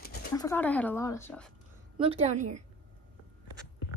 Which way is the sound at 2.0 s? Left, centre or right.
Centre.